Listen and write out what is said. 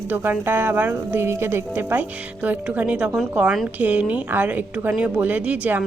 দোকানটায় আবার দিদিকে দেখতে পাই। তো একটুখানি তখন কর্ন খেয়ে নিই আর একটুখানি বলে দিই যে।